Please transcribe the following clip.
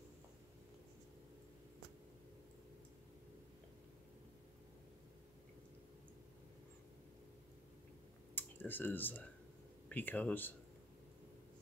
This is Pico's.